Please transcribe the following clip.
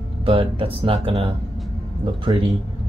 But that's not gonna look pretty.